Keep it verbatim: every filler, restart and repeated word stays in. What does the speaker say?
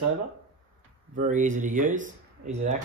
Over. Very easy to use, easy to access.